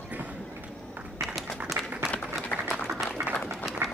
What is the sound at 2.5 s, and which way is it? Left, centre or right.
Applause, left.